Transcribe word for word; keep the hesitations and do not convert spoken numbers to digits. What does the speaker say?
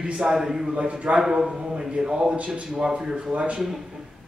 Decide that you would like to drive to Oklahoma and get all the chips you want for your collection.